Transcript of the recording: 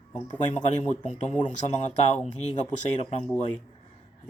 Huwag po kayo makalimot pong tumulong sa mga taong hiniga po sa hirap ng buhay. At